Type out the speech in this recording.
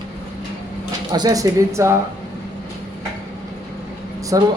अशा सेवेचा सर्व.